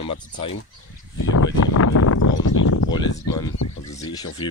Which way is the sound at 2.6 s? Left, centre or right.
Left.